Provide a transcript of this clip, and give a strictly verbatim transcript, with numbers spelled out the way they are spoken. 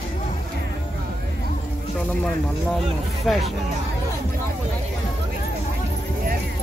Cho nó mà mà lo mà fashion.